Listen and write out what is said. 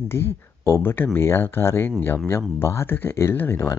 ඔබට මේ ආකාරයෙන් යම් යම් බාධක එල්ල වෙනවා.